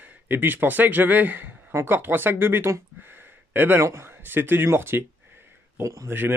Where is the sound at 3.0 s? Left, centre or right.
Right.